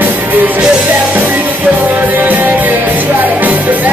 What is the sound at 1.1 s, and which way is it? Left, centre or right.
Music, right.